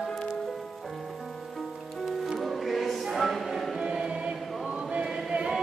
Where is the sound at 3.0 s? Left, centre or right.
Centre.